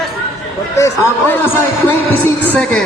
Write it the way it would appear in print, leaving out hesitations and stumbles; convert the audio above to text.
Ang oras ay 26 seconds.